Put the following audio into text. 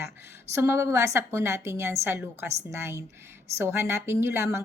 So mababasa po natin yan sa Lucas 9. So hanapin nyo lamang.